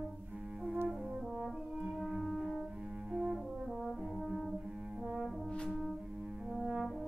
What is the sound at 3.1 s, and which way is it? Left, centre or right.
Brass instrument, centre.